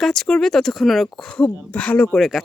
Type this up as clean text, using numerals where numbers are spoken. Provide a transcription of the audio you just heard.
কাজ করবে ততক্ষণ ওরা খুব ভালো করে কাজ।